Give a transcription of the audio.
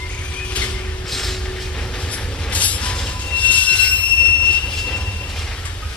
(no speech)